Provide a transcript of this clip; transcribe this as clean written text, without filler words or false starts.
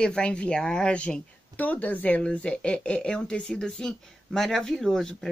Levar em viagem, todas elas, é um tecido assim maravilhoso para